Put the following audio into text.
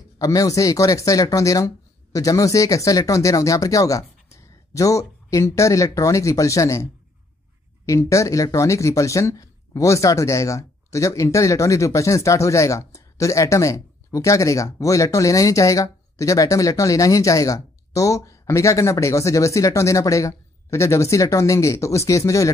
अब मैं उसे एक और एक्स्ट्रा इलेक्ट्रॉन दे रहा हूँ, तो जब मैं उसे एक एक्स्ट्रा इलेक्ट्रॉन दे रहा हूँ तो यहाँ पर क्या होगा, जो inter electronic repulsion है, inter electronic repulsion वो स्टार्ट हो जाएगा। तो जब inter electronic repulsion start हो जाएगा तो जो एटम है वो क्या करेगा, वो इलेक्ट्रॉन लेना ही नहीं चाहेगा। तो जब एटम इलेक्ट्रॉन लेना ही नहीं चाहेगा तो हमें क्या करना पड़ेगा, उसे जबरदस्ती इलेक्ट्रॉन देना पड़ेगा। तो जब जबरदस्ती इलेक्ट्रॉन देंगे तो उस केस में जो